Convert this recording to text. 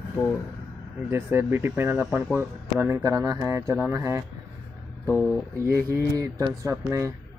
तो जैसे BT panel अपन को रनिंग कराना है, चलाना है, तो ये ही ट्रांजिस्टर अपने।